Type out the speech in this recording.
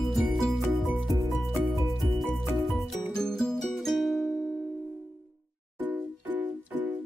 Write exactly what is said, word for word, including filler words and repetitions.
(no speech)